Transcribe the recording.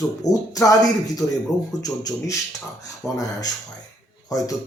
পৌত্রাদির ভিতরে ব্রহ্মচর্য নিষ্ঠা অনায়াস হয়। হয়তো।